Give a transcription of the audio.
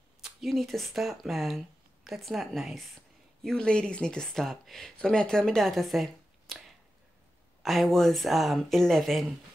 You need to stop, man. That's not nice. You ladies need to stop. So mi a tell mi daughter seh, I was 11.